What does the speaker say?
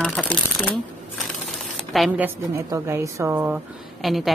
Mga kapixie. Timeless din ito, guys. So, anytime.